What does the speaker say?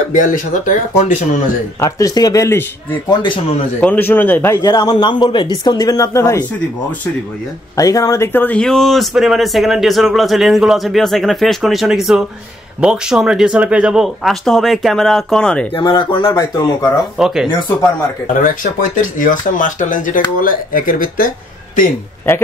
42,000 টাকা কন্ডিশন অনুযায়ী। 38 থেকে 42। জি, কন্ডিশন অনুযায়ী। কন্ডিশন অনুযায়ী। ভাই, যারা আমার নাম বলবে ডিসকাউন্ট দিবেন না আপনার ভাই? অবশ্যই দিব, অবশ্যই দিব ভাইয়া। আর এখানে আমরা দেখতে পাচ্ছি হিউজ পরিমাণে second hand DSLR গুলো আছে, লেন্সগুলো আছে। বিয়াস এখানে ফ্রেশ কন্ডিশনে কিছু বক্স আমরা ডিএসএলআর পেয়ে যাবো। আসতে হবে ক্যামেরা কর্নারে। ক্যামেরা কর্নার, বাইতুল মোকাররম, ওকে, new super market. আর 135 USM master lens যেটাকে বলে, একের ভিত্তে 3।